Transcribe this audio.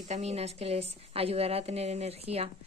Vitaminas que les ayudará a tener energía.